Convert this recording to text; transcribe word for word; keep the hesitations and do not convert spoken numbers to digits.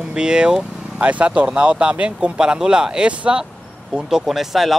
Un video a esa Tornado también, comparándola esta junto con esta de la